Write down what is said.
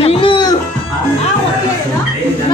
Agua quiere, ¿no?